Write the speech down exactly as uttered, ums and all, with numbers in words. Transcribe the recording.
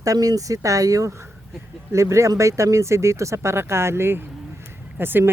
Vitamin C tayo. Libre ang vitamin C dito sa Paracale. Kasi may